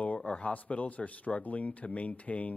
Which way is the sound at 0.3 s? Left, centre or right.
Left.